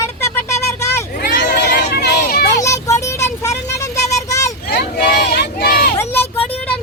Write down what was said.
நடத்தப்பட்டவர்கள், வெள்ளை கொடியுடன் சரணடைந்தவர்கள், வெள்ளை கொடியுடன்.